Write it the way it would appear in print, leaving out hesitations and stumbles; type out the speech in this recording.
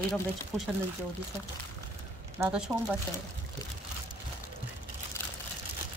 이런 배추 보셨는지 어디서? 나도 처음 봤어요.